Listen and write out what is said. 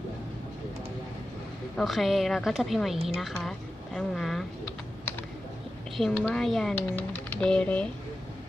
โอเค เราก็จะพิมพ์อย่างนี้นะคะแป๊บนึงนะ พิมพ์ว่ายันเดเร